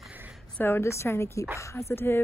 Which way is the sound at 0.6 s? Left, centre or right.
Left.